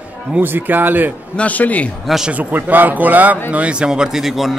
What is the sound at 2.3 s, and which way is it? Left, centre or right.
Speech, right.